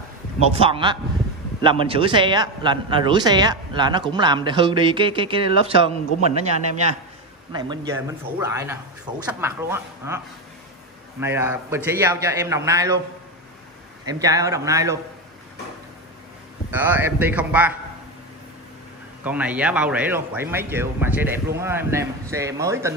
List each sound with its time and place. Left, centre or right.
0.4 s a man's voice: centre
7.5 s a man's voice: centre
14.0 s a man's voice: centre
16.7 s speech: centre
19.2 s a man's voice: centre